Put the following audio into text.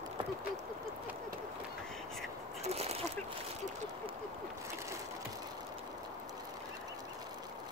He's got the teeth.